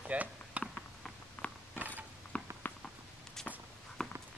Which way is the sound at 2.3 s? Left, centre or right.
Left.